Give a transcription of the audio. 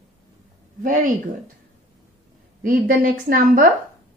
Very good. Read the next number.